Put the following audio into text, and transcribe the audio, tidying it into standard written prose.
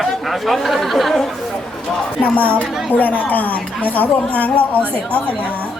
นำมาบูรณาการนะคะ รวมทั้งเราเอาเศษผ้าขาวม้า